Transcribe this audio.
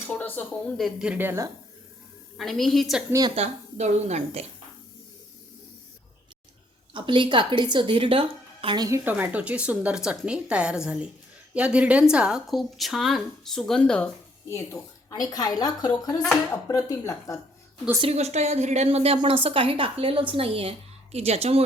थोडंसं होऊन देत धिरड्याला आणि मी ही चटणी आता दळून आणते. आपली काकडीचं धिरडं आणि ही टोमॅटोची सुंदर चटणी तयार झाली. या धिरड्यांचा खूप छान सुगंध येतो आणि खायला खरोखरच हे अप्रतिम लागतात. दुसरी गोष्ट, या धिरड्यांमध्ये आपण असं काही टाकलेलंच नाही आहे की ज्याच्यामुळे.